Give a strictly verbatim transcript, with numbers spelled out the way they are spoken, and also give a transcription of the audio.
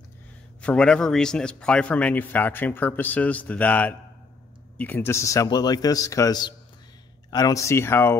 For whatever reason, it's probably for manufacturing purposes that you can disassemble it like this, 'cause I don't see how.